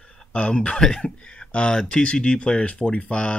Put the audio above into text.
But TCG Player is 45.